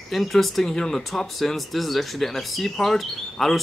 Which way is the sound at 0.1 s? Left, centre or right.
Centre.